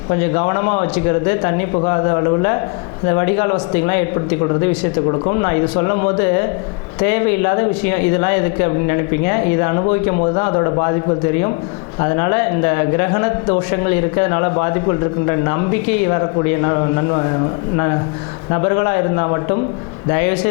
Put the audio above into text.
கொஞ்சம் கவனமாக வச்சுக்கிறது, தண்ணி புகாத அளவில் இந்த வடிகால் வசதிகள்லாம் ஏற்படுத்தி கொள்வது விஷயத்தை கொடுக்கும். நான் இது சொல்லும் போது தேவையில்லாத விஷயம் இதெல்லாம் எதுக்கு அப்படின்னு நினைப்பீங்க. இதை அனுபவிக்கும் போது தான் அதோட பாதிப்புகள் தெரியும். அதனால் இந்த கிரகண தோஷங்கள் இருக்கிறதுனால பாதிப்புகள் இருக்கின்ற நம்பிக்கை வரக்கூடிய நபர்களாக இருந்தால் மட்டும் தயவுசெய்து.